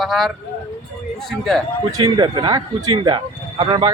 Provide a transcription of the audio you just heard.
পাহাড় কুচিন্দা। কুচিন্দাতে না? কুচিন্দা। আপনার।